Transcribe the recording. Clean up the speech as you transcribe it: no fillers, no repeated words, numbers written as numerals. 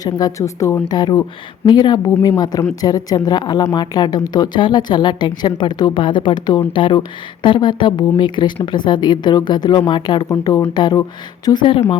చూస్తూ ఉంటారు. మీరా భూమి మాత్రం శరత్చంద్ర అలా మాట్లాడడంతో చాలా చాలా టెన్షన్ పడుతూ బాధపడుతూ ఉంటారు. తర్వాత భూమి కృష్ణప్రసాద్ ఇద్దరు గదిలో మాట్లాడుకుంటూ ఉంటారు. చూసారా?